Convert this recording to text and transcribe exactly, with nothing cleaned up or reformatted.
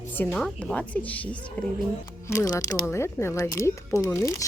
Ціна двадцять шість гривень. Мило туалетне Лавіт полуничне.